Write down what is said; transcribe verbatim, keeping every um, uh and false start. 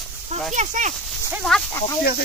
শক্তি আছে। এই ভাত। শক্তি আছে।